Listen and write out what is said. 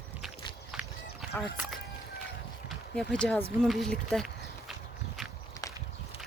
Artık yapacağız bunu birlikte.